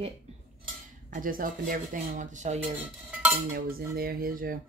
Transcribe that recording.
I just opened everything. I want to show you everything that was in there. Here's your